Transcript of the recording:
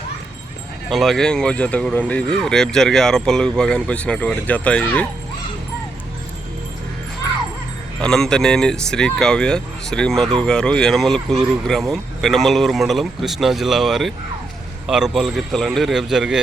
అలాగే ఇంకో జత కూడా అండి. ఇవి రేపు జరిగే ఆరపల్లి విభాగానికి వచ్చినటువంటి జత ఇవి. అనంతనేని శ్రీ కావ్య శ్రీ మధు గారు, యనమల కుదురు గ్రామం, పెనమలూరు మండలం, కృష్ణా జిల్లా వారి ఆరుపల్లి గిత్తలండి. రేపు జరిగే